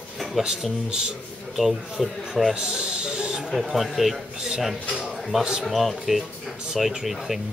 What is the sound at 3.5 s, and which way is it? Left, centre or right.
Speech, centre.